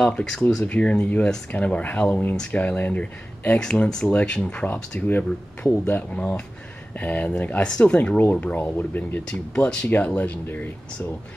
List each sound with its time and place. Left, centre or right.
0.0 s speech: centre
5.0 s speech: left
9.2 s speech: centre